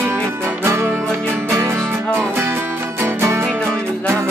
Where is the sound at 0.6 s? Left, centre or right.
Right.